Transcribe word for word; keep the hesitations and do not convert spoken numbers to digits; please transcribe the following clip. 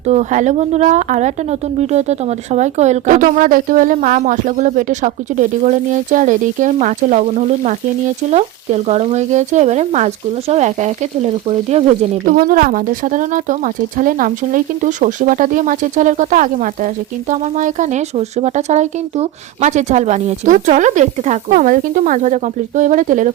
তো হ্যালো বন্ধুরা, আরও একটা নতুন ভিডিওতে তোমাদের সবাইকে welcome. তো তোমরা দেখতে পেলে মা মশলাগুলো বেটে সবকিছু রেডি করে নিয়েছে, আর এদিকে মাছে লবণ হলুদ মাখিয়ে নিয়েছিল। তেল গরম হয়ে গিয়েছে, এবারে মাছগুলো সব একে একে তেলের উপরে দিয়ে ভেজে নেবে। তো বন্ধুরা, আমাদের সাধারণত মাছের ঝালের নাম শুনলেই কিন্তু সর্ষে বাটা দিয়ে মাছের ঝালের কথা আগে মাথায় আসে, কিন্তু আমার মা এখানে সর্ষে বাটা ছাড়াই কিন্তু মাছের ঝাল বানিয়েছে। তো চলো দেখতে থাকো। আমাদের কিন্তু মাছ ভাজা কমপ্লিট। তো এবারে তেলের।